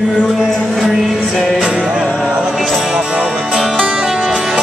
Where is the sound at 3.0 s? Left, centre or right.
Right.